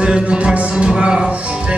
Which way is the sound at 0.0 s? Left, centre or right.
Right.